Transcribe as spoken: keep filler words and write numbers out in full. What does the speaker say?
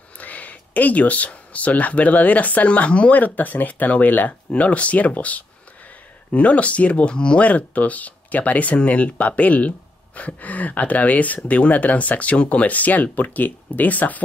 Ellos son las verdaderas almas muertas en esta novela, no los siervos. No los siervos muertos que aparecen en el papel a través de una transacción comercial, porque de esa